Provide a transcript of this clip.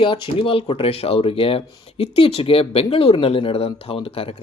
ಚಿನಿವಾಲ್ ಕೊಟ್ರೇಶ್ ಅವರಿಗೆ ಇತ್ತೀಚೆಗೆ ಬೆಂಗಳೂರಿನಲ್ಲಿ ನಡೆದಂತಹ ಒಂದು ಕಾರ್ಯಕ್ರಮ.